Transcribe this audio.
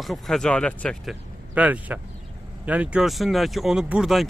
Baxıb xəcalət çəkdi. Bəlkə. Yəni görsünlər ki, onu burdan.